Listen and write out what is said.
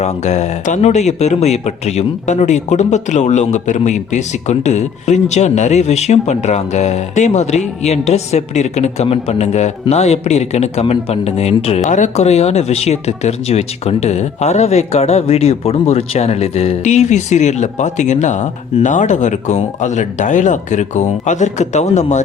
தன்னுடைய பெருமையை பற்றியும் தன்னுடைய குடும்பத்துல உள்ளவங்க பெருமையும் பேசிக்கொண்டு கிரிஞ்சா நிறைய விஷயம் பண்றாங்க. அதே மாதிரி என் ட்ரெஸ் எப்படி இருக்குன்னு கமெண்ட் பண்ணுங்க, நான் எப்படி இருக்கேன்னு கமெண்ட் பண்ணுங்க என்று அறக்குறையான விஷயத்தை தெரிஞ்சு வச்சுக்கொண்டு அறவேக்காடா வீடியோ போடும் ஒரு சேனல் இது. டிவி சீரியல்ல பாத்தீங்கன்னா நாடகம் இருக்கும், அதுல டயலாக் இருக்கும், அதற்கு தகுந்த மாதிரி.